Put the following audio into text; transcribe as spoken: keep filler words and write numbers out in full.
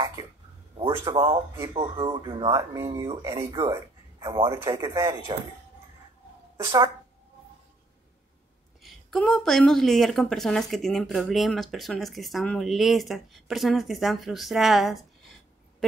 You. Worst of all, people who do not mean you any good and want to take advantage of you. The start ¿Cómo podemos lidiar con personas que tienen problemas, personas que están molestas, personas que están frustradas?